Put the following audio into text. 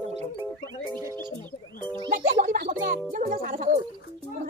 Mẹ tiết đi bạn của nghe, nhưng sa.